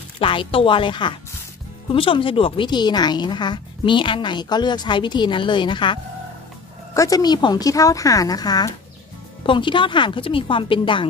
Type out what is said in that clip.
หลายตัวเลยค่ะ คุณผู้ชมสะดวกวิธีไหนนะคะ มีอันไหนก็เลือกใช้วิธีนั้นเลยนะคะ ก็จะมีผงขี้เถ้าถ่านนะคะ ผงขี้เถ้าถ่านเขาจะมีความเป็นด่าง